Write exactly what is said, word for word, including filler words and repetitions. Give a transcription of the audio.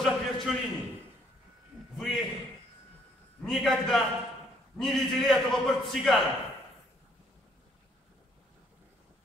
Кверчолини, вы никогда не видели этого портсигара.